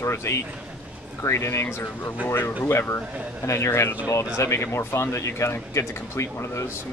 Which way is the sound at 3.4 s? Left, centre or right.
Left.